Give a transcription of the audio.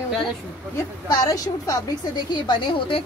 ये parachute fabric से देखिए ये बने होते हैं।